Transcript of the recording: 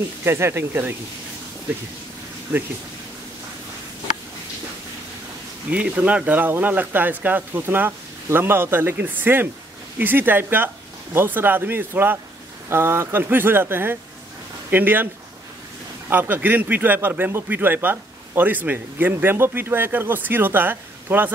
कैसे अटैकिंग करेगी। देखिए देखिए, ये इतना डरावना लगता है, इसका थूथना लंबा होता है, लेकिन सेम इसी टाइप का बहुत सारा आदमी थोड़ा कंफ्यूज हो जाते हैं। इंडियन आपका green pit viper, bamboo pit viper, और इसमें बेम्बो पीट वाइपर को सिर होता है थोड़ा सा।